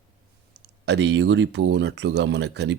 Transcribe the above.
అది ఎగిరిపోనట్లుగా మనకు.